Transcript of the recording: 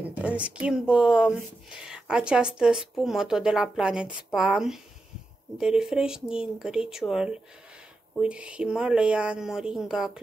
În schimb, această spumă tot de la Planet Spa, The Refreshing Ritual with Himalayan Moringa.